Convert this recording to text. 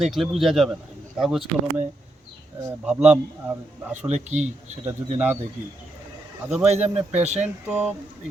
দেখলে বোঝা যাবে না, কাগজ কলমে ভাবলাম আর আসলে কি সেটা যদি না দেখি। আদারওয়াইজ এমনি পেশেন্ট তো।